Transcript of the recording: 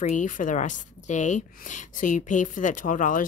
Free for the rest of the day. So you pay for that $12.